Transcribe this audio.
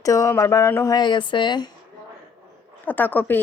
তো আমার বানানো হয়ে গেছে পাতাকপি।